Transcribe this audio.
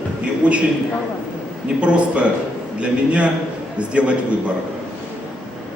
И очень непросто для меня сделать выбор.